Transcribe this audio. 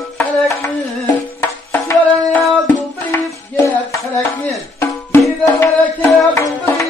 Felekni, şuraya doldurup gel felekni. Bir de bereke.